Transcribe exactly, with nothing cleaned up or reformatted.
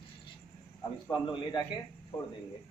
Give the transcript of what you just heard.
अब इसको हम लोग ले जाके छोड़ देंगे।